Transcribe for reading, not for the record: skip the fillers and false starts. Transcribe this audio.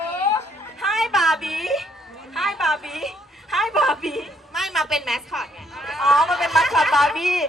Hi Barbie Hi Barbie Hi Barbie ไม่มาเป็นแมสคอตไง อ๋อ มันเป็นมัสคอตบาร์บี้